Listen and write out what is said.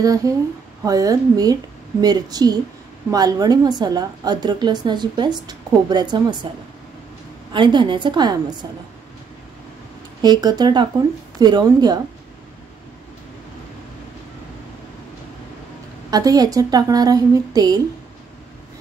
आहे हळद, मीठ, मिरची, मालवणी मसाला, अद्रक लसणाची पेस्ट, खोबऱ्याचा मसाला आणि धन्याचा काळा मसाला हे एकत्र टाकून फिरवून घ्या. आता याच्यात टाकणार आहे मी तेल.